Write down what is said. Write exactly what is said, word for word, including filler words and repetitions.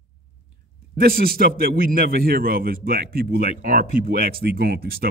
This is stuff that we never hear of as black people, like our people actually going through stuff.